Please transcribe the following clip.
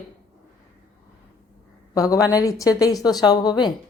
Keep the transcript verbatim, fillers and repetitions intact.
ভগবানের ইচ্ছেতেই তো সব হবে।